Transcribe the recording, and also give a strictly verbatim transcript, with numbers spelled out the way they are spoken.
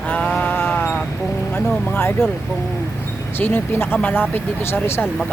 Ah, kung ano mga idol, kung sino yung pinakamalapit dito sa Rizal, mag